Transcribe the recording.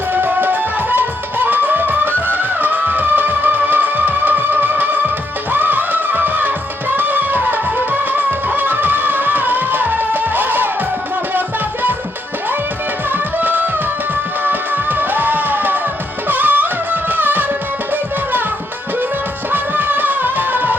মমতাজের এই।